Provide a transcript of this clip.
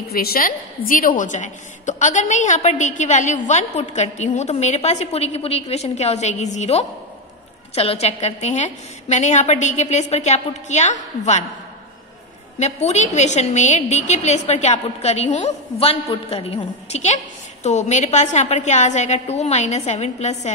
Equation 0 हो जाए। तो अगर मैं यहाँ पर d की वैल्यू 1 पुट करती हूँ तो मेरे पास ये पूरी की पूरी इक्वेशन क्या हो जाएगी, 0। चलो चेक करते हैं। मैंने यहाँ पर d के प्लेस पर क्या पुट किया, 1। मैं पूरी इक्वेशन में d के प्लेस पर क्या पुट कर रही हूँ, 1 पुट कर रही हूँ, ठीक है। तो मेरे पास यहाँ पर क्या आ जाएगा, 2 - 7 + 7।